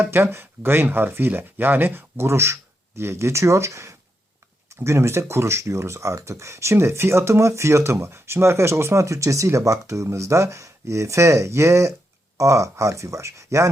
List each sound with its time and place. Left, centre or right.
0.0 s speech: right